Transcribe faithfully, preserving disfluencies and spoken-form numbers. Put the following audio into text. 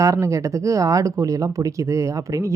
காரணம் கேட்டதுக்கு ஆடு கோழியெல்லாம் பிடிக்குது அப்படின்னு.